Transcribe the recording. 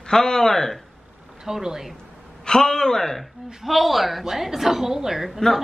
Holler. Totally. Holler. Holler. What is a holler? That's No.